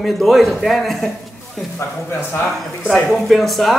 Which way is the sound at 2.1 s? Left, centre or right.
Left.